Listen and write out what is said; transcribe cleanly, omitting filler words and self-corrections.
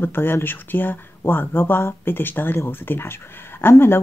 بالطريقة اللي شفتيها، وعلى الرابعة بتشتغلي غرزتين حشو. اما لو.